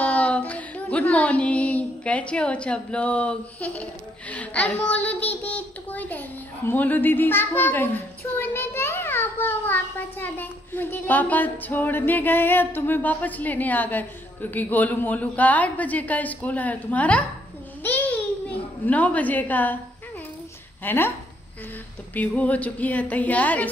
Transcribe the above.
Good morning, कैसे हो सब लोग? मोलू दीदी स्कूल गई है। मोलू दीदी स्कूल गई है, छोड़ने गए, आप वापस आ गए। मुझे पापा छोड़ने गए हैं, तुम्हें वापस लेने आ गए, क्योंकि गोलू मोलू का 8 बजे का स्कूल है, तुम्हारा 9 बजे का है ना। तो पीहू हो चुकी है तैयार।